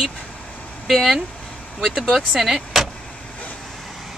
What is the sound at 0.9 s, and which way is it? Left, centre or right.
Speech, centre.